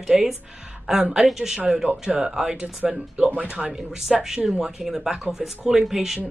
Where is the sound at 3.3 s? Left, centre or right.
Right.